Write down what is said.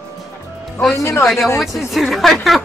Да не надо, я очень теряю.